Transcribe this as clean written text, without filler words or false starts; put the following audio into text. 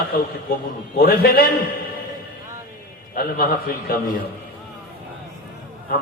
কাউকে কবুল করে ফেলেন, তাহলে মাহফিল কামিয়াব।